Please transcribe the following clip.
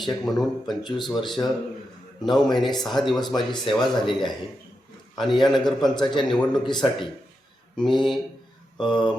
शिक्षक म्हणून 25 वर्ष 9 महिने 6 दिवस माझी सेवा झालेली आहे आणि या नगरपंचायतच्या निवडणुकीसाठी मी.